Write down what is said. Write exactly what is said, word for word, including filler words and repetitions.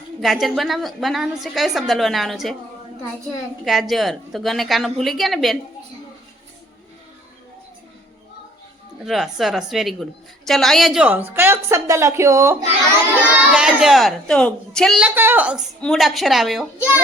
ગાજર બનાવ બનાવવાનું છે. કયો શબ્દ બનાવવાનો છે? ગાજર. ગાજર. તો ગને કાનો ભૂલી ગયા ને બેન? ર, સરસ, વેરી ગુડ. ચલો, અહીંયા જો, કયો શબ્દ લખ્યો? ગાજર. તો છેલ્લે કયો મૂળાક્ષર આવ્યો?